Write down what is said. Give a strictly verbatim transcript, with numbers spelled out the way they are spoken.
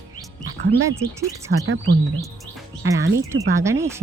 এখন বাজে ঠিক ছটা পনেরো, আর আমি একটু বাগানে এসে।